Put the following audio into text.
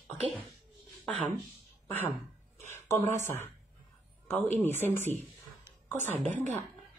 Oke? Paham? Paham. Kau merasa, kau ini sensi, kau sadar nggak?